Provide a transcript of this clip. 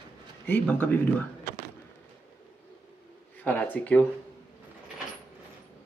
Hey, banm kanpe video a. Fanatik yo.